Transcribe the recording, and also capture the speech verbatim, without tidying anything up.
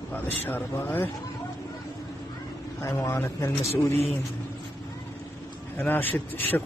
هذا الشارع بقى، هاي معاناتنا المسؤولين. أناشد الشكوى.